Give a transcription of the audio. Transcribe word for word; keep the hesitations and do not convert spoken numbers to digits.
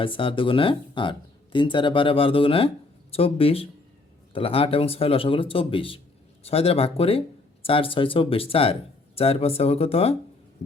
চার দুগুণে আট, তিন চারে বারো, বারো দুগুণে চব্বিশ। তাহলে আট এবং ছয় লসাগুলো চব্বিশ। ছয় দ্বারা ভাগ করে চার ছয় চব্বিশ, চার চার পাঁচ ছয় কত?